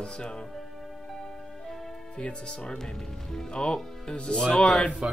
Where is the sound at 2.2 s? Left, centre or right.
Left.